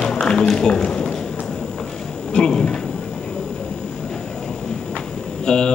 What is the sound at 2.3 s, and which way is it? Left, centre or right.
Speech, centre.